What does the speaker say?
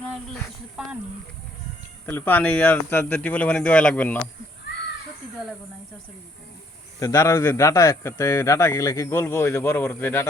এগুলো তো শুধু পানি। তাহলে পানি আর তাতে টিউবওয়েলে পানি দেওয়াই লাগবে না। সত্যি দেওয়া লাগবে না এই চচ্চড়ির ভিতরে। তো দাঁড়া, ওই যে ডাটা, ডাটা গেলে কি গলবো? ওই যে বড় বড় যে ডাটা।